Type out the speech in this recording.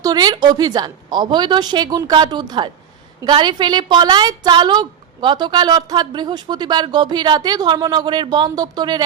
দপ্তরের অভিযান, অবৈধ সেগুন কাঠ উদ্ধার, গাড়ি ফেলে পলায় চালক। গতকাল অর্থাৎ বৃহস্পতিবার গভীর রাতে ধর্মনগরের বন দপ্তরের।